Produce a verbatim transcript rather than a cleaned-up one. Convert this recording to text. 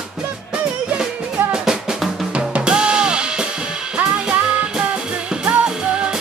Oh, I am the dreamer.